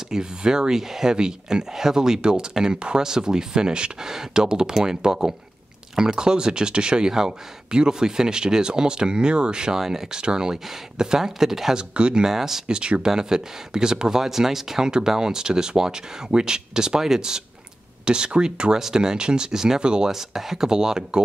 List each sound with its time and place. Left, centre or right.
0.1 s speech: centre
11.7 s speech: right
12.3 s speech: centre
12.7 s speech: right
18.0 s speech: right
18.7 s speech: centre
20.1 s speech: centre